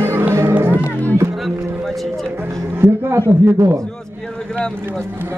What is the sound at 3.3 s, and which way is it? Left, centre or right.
Speech, centre.